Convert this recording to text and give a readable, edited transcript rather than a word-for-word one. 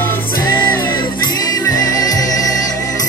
Termine.